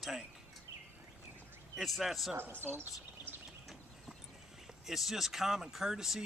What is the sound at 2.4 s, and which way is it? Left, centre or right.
Speech, right.